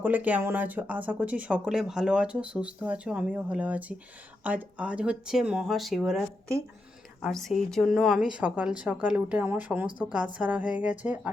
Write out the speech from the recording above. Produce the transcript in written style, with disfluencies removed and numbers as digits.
সকলে কেমন আছো? আশা করছি সকলে ভালো আছো, সুস্থ আছো। আমিও ভালো আছি। আজ হচ্ছে মহাশিবরাত্রি, আর সেই জন্য আমি সকাল সকাল উঠে আমার সমস্ত কাজ সারা হয়ে গেছে। আর